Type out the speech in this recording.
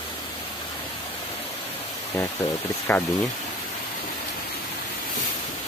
Tem essa outra escadinha.